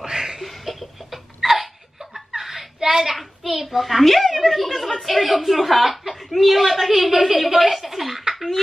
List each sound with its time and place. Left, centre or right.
0.0 s a sound: centre
0.4 s laughter: centre
3.2 s a child's voice: centre